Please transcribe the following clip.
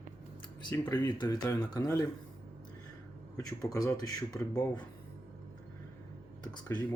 Всім привіт та вітаю на каналі. Хочу показати, що придбав, так скажімо,